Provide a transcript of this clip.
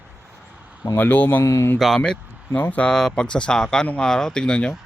Mga lumang gamit, no, sa pagsasaka nung araw, tignan nyo.